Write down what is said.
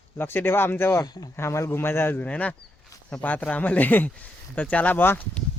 लक्ष ठेवा आमच्यावर, आम्हाला घुमायचं अजून आहे ना, पाहत राहा आम्हाला. तर चला बा.